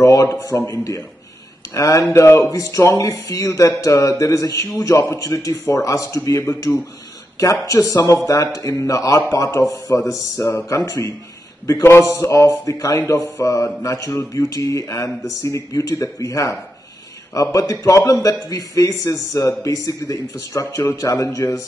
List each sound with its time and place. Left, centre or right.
0.0 s a man's voice: left